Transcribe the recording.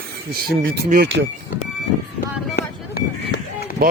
İşim bitmiyor ki. Arda başladık mı?